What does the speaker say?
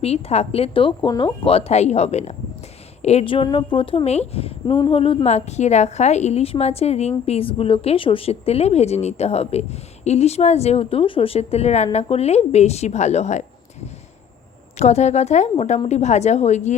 থাকলে তো কোনো কথাই হবে না। এর জন্য প্রথমেই নুন হলুদ মাখিয়ে রাখা ইলিশ মাছের রিং পিসগুলোকে সর্ষের তেলে ভেজে নিতে হবে। ইলিশ মাছ যেহেতু সর্ষের তেলে রান্না করলেই বেশি ভালো হয়। কথায় কথায় মোটামুটি ভাজা হয়ে গিয়ে।